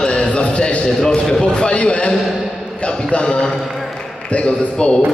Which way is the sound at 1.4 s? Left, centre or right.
Left.